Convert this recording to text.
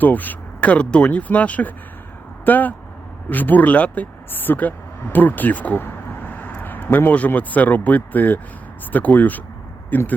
Вздовж кордонів наших та жбурляти, сука, бруківку. Ми можемо це робити з такою ж.